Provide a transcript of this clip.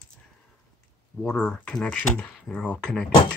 Water connection. They're all connected.